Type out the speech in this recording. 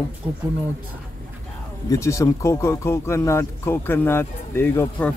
Coconut. Get you some coconut. There you go, perfect.